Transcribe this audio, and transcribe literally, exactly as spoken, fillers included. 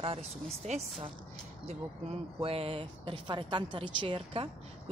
Su me stessa, devo comunque fare tanta ricerca.